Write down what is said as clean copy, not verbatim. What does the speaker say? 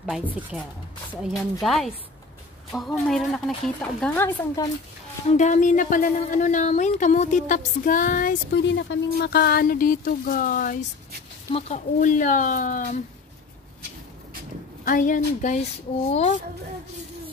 Bicycle. So, ayan guys. Oh, mayroon ako nakita guys. Ang dami na pala ng ano namin, kamote tops guys. Pwede na kaming makaano dito guys. Makaulam. Ayan guys, oh.